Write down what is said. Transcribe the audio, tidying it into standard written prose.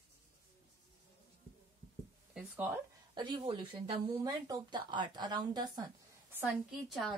Is called revolution. The movement of the earth around the sun. Sun के चारों।